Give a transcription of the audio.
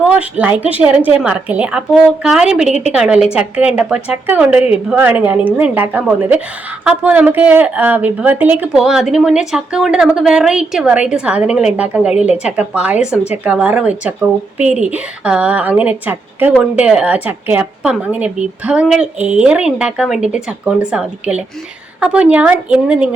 അപ്പോൾ ലൈക്കും ഷെയറും ചെയ്യാൻ മറക്കല്ലേ. അപ്പോൾ കാര്യം പിടികിട്ടി കാണുമല്ലേ ചക്ക കണ്ടപ്പോൾ. ചക്ക കൊണ്ടൊരു വിഭവമാണ് ഞാൻ ഇന്ന് ഉണ്ടാക്കാൻ പോകുന്നത്. അപ്പോൾ നമുക്ക് വിഭവത്തിലേക്ക് പോകാം. അതിനു മുന്നേ ചക്ക കൊണ്ട് നമുക്ക് വെറൈറ്റി വെറൈറ്റി സാധനങ്ങൾ ഉണ്ടാക്കാൻ കഴിയില്ലേ. ചക്ക പായസം, ചക്ക വറവ്, ചക്ക ഉപ്പേരി, അങ്ങനെ ചക്ക കൊണ്ട് ചക്കയപ്പം, അങ്ങനെ വിഭവങ്ങൾ ഏറെ ഉണ്ടാക്കാൻ വേണ്ടിയിട്ട് ചക്ക കൊണ്ട് സാധിക്കുമല്ലേ. അപ്പോൾ ഞാൻ ഇന്ന്